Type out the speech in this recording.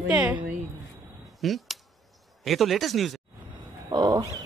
हैं। ये तो लेटेस्ट न्यूज़ है। ओ।